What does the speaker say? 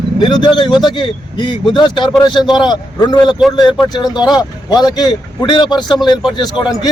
నిరుద్యోగ యువతకి ఈ ముదిరాజ్ కార్పొరేషన్ ద్వారా 2000 కోట్లు ఏర్పాటు చేయడం ద్వారా వాళ్ళకి కుటీర పరిశ్రమలు ఏర్పాటు చేసుకోవడానికి.